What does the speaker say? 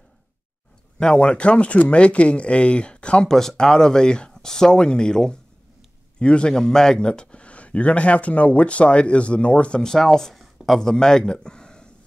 Now, when it comes to making a compass out of a sewing needle using a magnet, you're going to have to know which side is the north and south of the magnet.